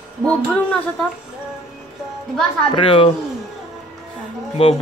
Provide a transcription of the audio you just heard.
Bobo nung nasa top. Diba sabi Pero, ko eh. Sabi ko. Bobo.